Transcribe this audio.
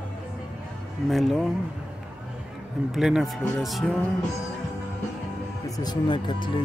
Melón en plena floración. Esta es una Cattleya.